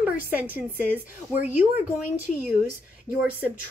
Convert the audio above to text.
Sentences where you are going to use your subtraction.